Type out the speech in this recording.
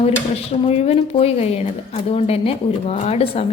ഒരു പ്രഷർ മുഴുവനും പോയി കഴിയണത്. അതുകൊണ്ട് തന്നെ ഒരുപാട് സമയം.